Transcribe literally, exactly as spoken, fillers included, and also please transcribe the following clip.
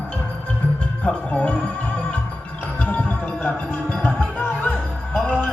ข้าขอ ให้ท่านจงกลับดีขึ้นไป ไม่ได้เว้ย มังราย